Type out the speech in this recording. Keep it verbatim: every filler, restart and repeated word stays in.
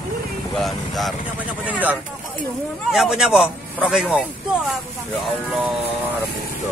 Semoga lancar. Nyapa nyapa sing ngisor? Nyapa nyapa? Proke iki mau. Ya Allah, arep udo.